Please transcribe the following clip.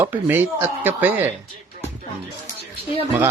Coffee mate at kape.